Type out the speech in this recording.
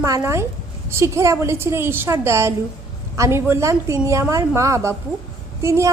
মা নয়? শিখেরা বলেছিল ঈশ্বর দয়ালু। আমি বললাম, তিনি আমার মা বাপু, তিনি।